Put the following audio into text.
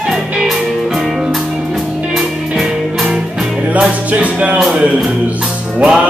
And he likes to chase down his wild.